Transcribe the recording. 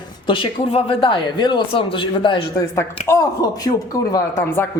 To się kurwa wydaje, wielu osobom to się wydaje, że to jest tak, o hop, siup, kurwa, tam zakuj.